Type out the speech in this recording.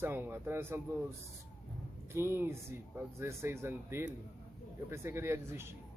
A transição dos 15 para os 16 anos dele, eu pensei que ele ia desistir.